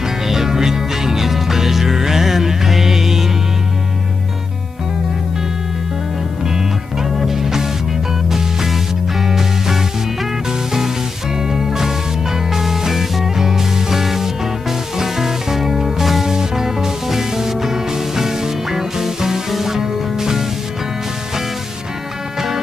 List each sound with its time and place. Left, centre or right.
0.3 s music: centre
7.0 s music: centre
9.2 s music: centre
11.4 s music: centre